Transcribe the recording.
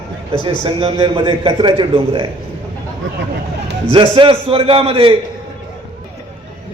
तसे संगमनेरमध्ये कचऱ्याचे डोंगर आहे. जसं स्वर्गामध्ये.